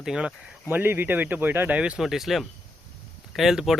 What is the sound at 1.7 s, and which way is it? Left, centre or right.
Speech, right.